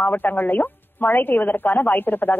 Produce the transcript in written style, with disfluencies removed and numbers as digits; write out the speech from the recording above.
மாவட்டங்களிலும் மழை பெய்வதற்கான வாய்ப்பு இருப்பதாக.